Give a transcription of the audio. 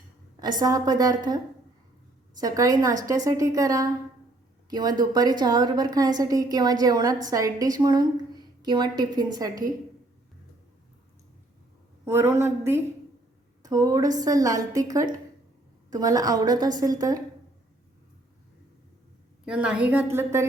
असा हा पदार्थ सकाळी नाश्त्यासाठी करा किंवा दुपारी चहाबरोबर खाण्यासाठी किंवा जेवणात साईड डिश म्हणून किंवा टिफिनसाठी. वरून अगदी थोडंसं लाल तिखट तुम्हाला आवडत असेल तर, किंवा नाही घातलं तरी.